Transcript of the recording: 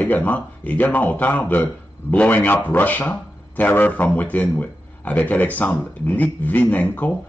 Également auteur de Blowing Up Russia, Terror from Within, avec Alexandre Litvinenko,